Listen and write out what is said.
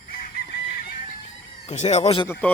Kasi ako sa totoo